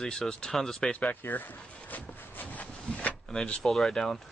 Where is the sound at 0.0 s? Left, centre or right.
Centre.